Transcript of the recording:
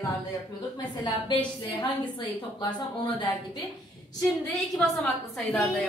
Yapıyorduk. Mesela 5 ile hangi sayıyı toplarsam 10'a der gibi. Şimdi iki basamaklı sayılarla.